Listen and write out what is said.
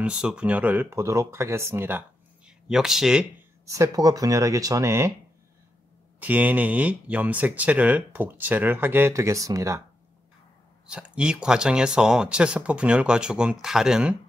감수 분열을 보도록 하겠습니다. 역시 세포가 분열하기 전에 DNA 염색체를 복제를 하게 되겠습니다. 자, 이 과정에서 체세포 분열과 조금 다른